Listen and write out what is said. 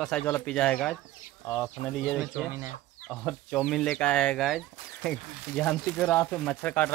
Size वाला pizza है guys. और फाइनली ये देखिए चाउमीन है और चाउमीन लेकर आया है गाइस। जानती को रात में मच्छर काट रहा।